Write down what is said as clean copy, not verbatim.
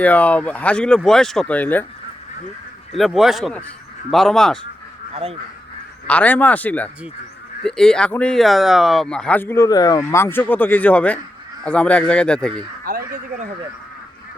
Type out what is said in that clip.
হাঁসগুলোর বয়স কত? এগুলো বয়স কত? 12 মাস? 2.5 মাস এগুলা। জি জি। তো এই এখন এই হাঁসগুলোর মাংস কত কেজি হবে? আচ্ছা, আমরা এক জায়গায় দিয়ে থাকি। 2.5 কেজি করে হবে।